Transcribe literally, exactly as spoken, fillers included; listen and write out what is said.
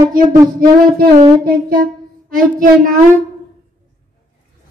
भोसले होते व त्यांच्या आईचे नाव.